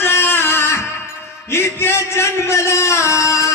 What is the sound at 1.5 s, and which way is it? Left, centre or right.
A man's voice, left.